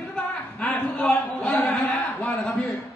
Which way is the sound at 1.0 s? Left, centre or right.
Centre.